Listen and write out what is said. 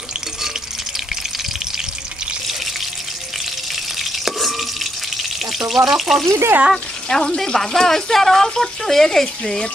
এত বড় কপি দেয়া এখন দিয়ে ভাজা হয়েছে আর অল্প একটু হয়ে গেছে।